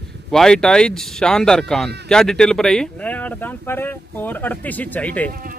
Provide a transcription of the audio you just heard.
White eyes, शानदार कान। क्या detail पर है ये? नया 8 दांत पर है और 38 इंच हाइट है।